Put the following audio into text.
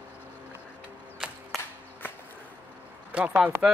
Can't find the